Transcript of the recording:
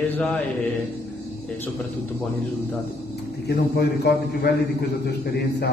E soprattutto buoni risultati. Ti chiedo un po' i ricordi più belli di questa tua esperienza.